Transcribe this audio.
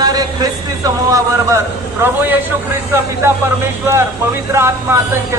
ख्रिस्ती समूहाबरोबर प्रभू येशू ख्रिस्त, पिता परमेश्वर, पवित्र आत्मा त्यांचे.